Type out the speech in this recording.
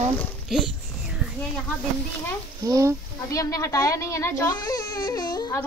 ये यहाँ बिंदी है, अभी हमने हटाया नहीं है ना चौक। अब।